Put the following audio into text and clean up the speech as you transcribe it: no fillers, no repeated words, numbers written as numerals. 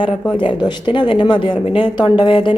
പറഞ്ഞപ്പോൾ ജലദോഷത്തിന് അതന്നെ മതി പറഞ്ഞു. പിന്നെ തൊണ്ടവേദന.